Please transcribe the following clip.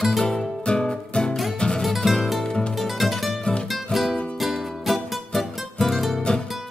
(no speech)